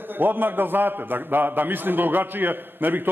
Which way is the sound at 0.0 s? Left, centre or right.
Right.